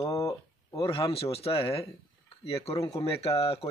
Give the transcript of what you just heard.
तो और हम सोचता है ये कुरुंग कुमे का कोई।